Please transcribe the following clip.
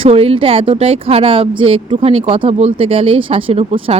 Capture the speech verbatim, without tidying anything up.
শরীরটা এতটাই খারাপ যে একটুখানি কথা বলতে গেলেই শ্বাসের ওপর শ্বাস।